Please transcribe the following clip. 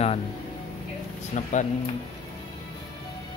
Senapan.